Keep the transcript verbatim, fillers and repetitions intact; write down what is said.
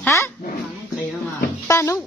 Hả? Ba nó.